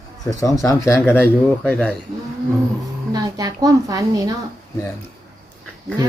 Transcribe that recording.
2-3 แสนก็ได้อยู่ ค่อยได้ นอกจากความฝันนี่เนาะ แม่น คื